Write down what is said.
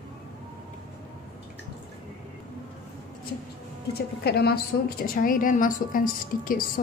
Kicap pekat dah masuk, kicap cair, dan masukkan sedikit sos.